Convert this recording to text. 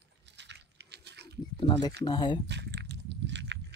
जितना देखना है।